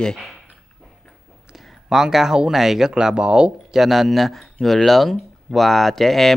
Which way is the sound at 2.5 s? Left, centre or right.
Centre.